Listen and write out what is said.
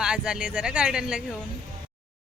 आज आले जरा गार्डनला घेऊन.